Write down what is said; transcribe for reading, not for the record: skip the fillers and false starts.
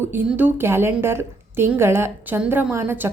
Hindu calendar ತಿಂಗಳ ಚಂದ್ರಮಾನ.